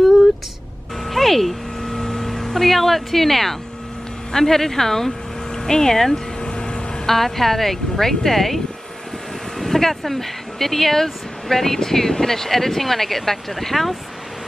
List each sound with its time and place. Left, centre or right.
0.0 s vehicle: centre
1.0 s a sound: centre
4.3 s speech: centre
6.4 s vehicle: left
7.1 s speech: centre
9.6 s speech: centre